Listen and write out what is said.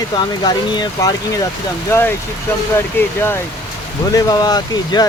তো আমি গাড়ি নিয়ে পার্কিংয়ে যাচ্ছিলাম। জয় শিবশঙ্কর কি জয়, ভোলে বাবা কি জয়।